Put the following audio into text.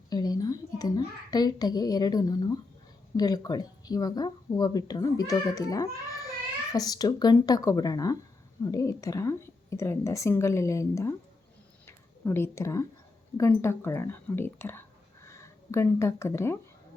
ಎಳೆನ ಇದನ್ನು ಟೈಟಾಗಿ ಎರಡೂ ಗೆಳ್ಕೊಳ್ಳಿ. ಇವಾಗ ಹೂವು ಬಿಟ್ಟರು ಬಿದ್ದೋಗೋದಿಲ್ಲ. ಫಸ್ಟು ಗಂಟು ಹಾಕೋಬಿಡೋಣ. ನೋಡಿ, ಈ ಥರ ಇದರಿಂದ ಸಿಂಗಲ್ ಎಳೆಯಿಂದ ನೋಡಿ ಈ ಥರ ಗಂಟು ಹಾಕ್ಕೊಳ್ಳೋಣ. ನೋಡಿ, ಈ ಥರ ಗಂಟು ಹಾಕಿದ್ರೆ.